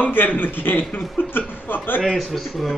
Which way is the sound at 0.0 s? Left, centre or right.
Left.